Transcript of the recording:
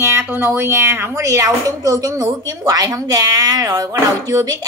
Nha, tôi nuôi nha, không có đi đâu, chúng chui chúng nhủi kiếm hoài không ra, rồi bắt đầu chưa biết.